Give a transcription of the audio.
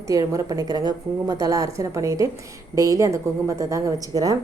7 முறை பண்ணிக்கிறேங்க. குங்குமத்தால் அர்ச்சனை பண்ணிக்கிட்டு டெய்லி அந்த குங்குமத்தை தாங்க வச்சுக்கிறேன்.